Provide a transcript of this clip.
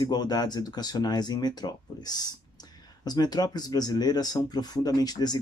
Desigualdades educacionais em metrópoles. As metrópoles brasileiras são profundamente desiguais.